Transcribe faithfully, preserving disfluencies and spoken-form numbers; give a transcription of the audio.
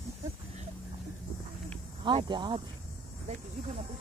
عادي عادي.